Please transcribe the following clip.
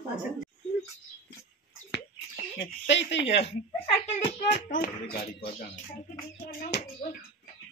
तई तई गया। साइकिल लेके आता हूँ। गाड़ी पर जाना है।